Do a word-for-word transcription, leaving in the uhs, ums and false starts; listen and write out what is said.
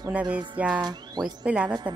Una vez ya pues pelada, también.